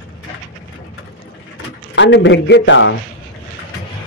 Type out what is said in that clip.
अनभिज्ञता।